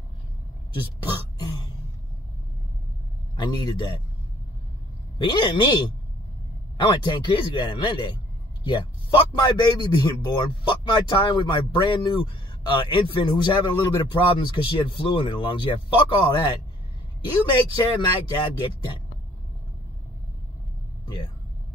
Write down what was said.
Just, I needed that. But you know me. I want 10 cruises on a Monday. Yeah, fuck my baby being born. Fuck my time with my brand new infant who's having a little bit of problems because she had flu in her lungs. Yeah, fuck all that. You make sure my job gets done. Yeah.